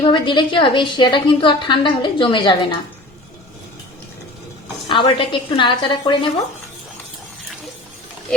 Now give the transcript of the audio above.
এভাবে দিলে কি হবে, এই শিরাটা কিন্তু আর ঠান্ডা হলে জমে যাবে না। আবার এটাকে একটু নাড়াচাড়া করে নেব।